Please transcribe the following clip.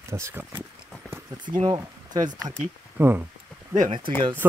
確か。じゃあ次の、とりあえず滝うん。だよね、次は。そ